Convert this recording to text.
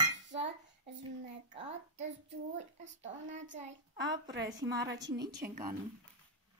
Ս, մեկ հատ, զույ, ստոնածայ։ Ապրես, հիմա առաջինը ինչ ենք անում։